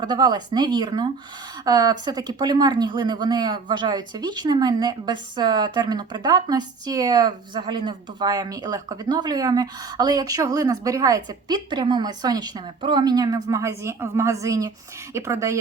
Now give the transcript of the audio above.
Продавалась невірно. Все-таки полімерні глини, вони вважаються вічними, без терміну придатності, взагалі не вбиваємі і легко відновлюємі. Але якщо глина зберігається під прямими сонячними промінями в магазині і продає.